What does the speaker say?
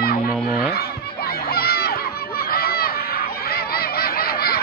मोमो है।